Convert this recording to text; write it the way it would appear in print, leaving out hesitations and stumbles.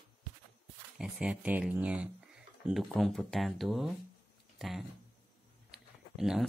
Essa é a telinha do computador, tá? Não.